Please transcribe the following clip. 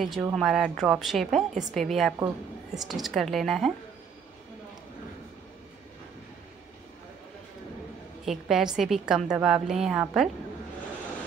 जो हमारा drop shape है इस पे भी आपको स्टिच कर लेना है। एक पैर से भी कम दबाव लें यहाँ पर।